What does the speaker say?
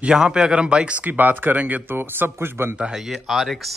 यहाँ पे अगर हम बाइक्स की बात करेंगे तो सब कुछ बनता है। ये RX।